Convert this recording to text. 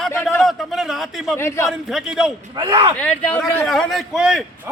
અડાડો, તમને રાતીમાં ઉપાડીને ફેંકી દઉં. બેઠ જાઓ. અરે બેહો નહીં કોઈ.